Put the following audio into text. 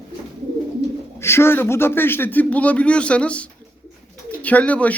Şöyle Budapeşte tip bulabiliyorsanız kelle başı.